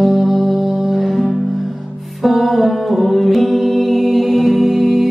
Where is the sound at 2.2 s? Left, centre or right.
Centre.